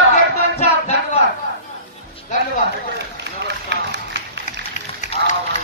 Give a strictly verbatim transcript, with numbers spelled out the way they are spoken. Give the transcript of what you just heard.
Gateman साहब धन्यवाद धन्यवाद। नमस्कार।